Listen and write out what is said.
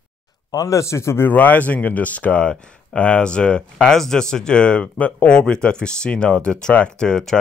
Unless it will be rising in the sky as this orbit that we see now, the track, the